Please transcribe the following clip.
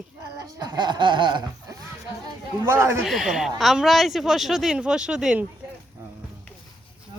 আমরা আইছি পরশু দিন, পরশু দিন।